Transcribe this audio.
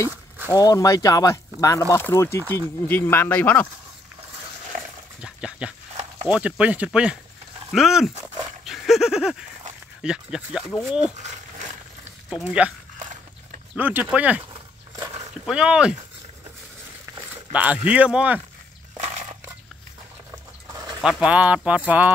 អូនមិនចប់ហើយបានរបស់ស្រួលជីជីជីបានដីផងនោះយ៉ាយ៉ាយ៉ាអូចិត្តពេញចិត្តពេញលឿនយ៉ាយ៉ាយ៉ាយោទុំយ៉ាលឿនចិត្តពេញហើយចិត្តពេញអើយដាក់ហៀហ្មងប៉ាត់ប៉ាត់ប៉ាត់ប៉ា។